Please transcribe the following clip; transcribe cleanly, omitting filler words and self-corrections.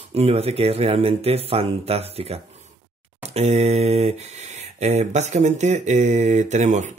Y me parece que es realmente fantástica. Básicamente tenemos